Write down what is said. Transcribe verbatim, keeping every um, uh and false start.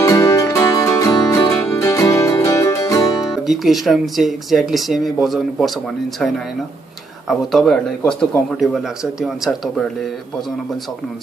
गीतको स्ट्रमिङ चाहिँ एक्ज्याक्टली सेमै बजाउनु पर्छ भन्ने छैन हैन। अब तपाईहरुलाई कस्तो कम्फर्टेबल लाग्छ त्यो अनुसार तपाईहरुले बजाउन पनि सक्नुहुन्छ।